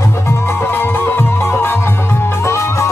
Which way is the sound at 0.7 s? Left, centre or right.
Left.